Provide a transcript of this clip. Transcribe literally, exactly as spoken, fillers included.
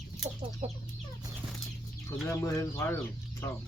คนนี้เมื่อเห็นไฟครับ.